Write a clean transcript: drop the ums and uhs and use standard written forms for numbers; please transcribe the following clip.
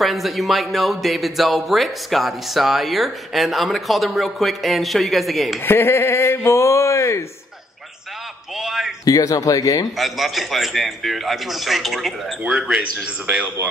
Friends that you might know, David Dobrik, Scotty Sire, and I'm gonna call them real quick and show you guys the game. Hey, boys! What's up, boys? You guys wanna play a game? I'd love to play a game, dude. I've been so bored today. Word Racers is available.